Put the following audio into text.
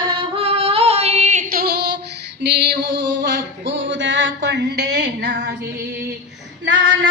ಹೋಯಿತು, ನೀವು ಒಪ್ಪುದ ಕೊಂಡೇನಾಗಿ. ನಾನ.